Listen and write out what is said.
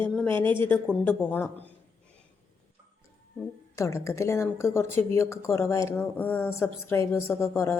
നമ്മൾ മാനേജ് ചെയ്ത് കൊണ്ടുപോകണം. തുടക്കത്തിൽ നമുക്ക് കുറച്ച് വ്യൂ ഒക്കെ കുറവായിരുന്നു, സബ്സ്ക്രൈബേഴ്സൊക്കെ കുറവായിരുന്നു.